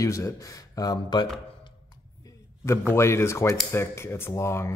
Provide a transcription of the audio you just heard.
Use it, but the blade is quite thick, it's long.